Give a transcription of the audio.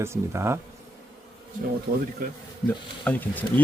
했습니다. 제가 뭐 도와드릴까요? 네, 아니 괜찮아요.